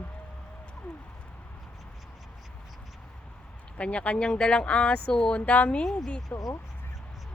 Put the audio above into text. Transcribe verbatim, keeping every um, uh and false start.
Kanya-kanyang dalang aso. Ang dami dito, oh.